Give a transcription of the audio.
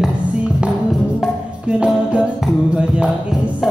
Kasih guru, kenalkan Tuhan Yang Esa.